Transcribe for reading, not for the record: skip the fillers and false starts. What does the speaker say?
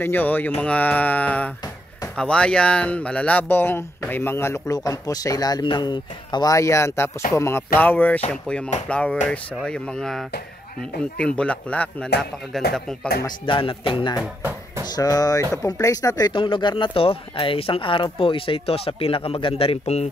Ninyo, oh, yung mga kawayan, malalabong, may mga luklukan po sa ilalim ng kawayan, tapos po mga flowers, yan po yung mga flowers, oh, yung mga unting bulaklak na napakaganda pong pagmasdan at tingnan. So ito pong place na to, itong lugar na to, ay isang araw po, isa ito sa pinakamaganda rin pong